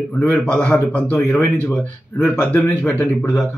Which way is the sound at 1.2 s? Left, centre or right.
Left.